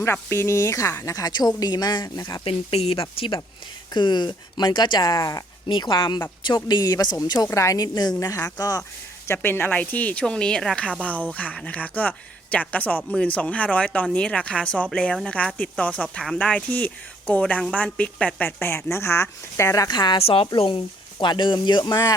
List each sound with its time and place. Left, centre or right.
0.0 s a woman's voice: left
3.9 s speech: left
5.6 s a woman's voice: left
9.2 s speech: left
19.9 s speech: left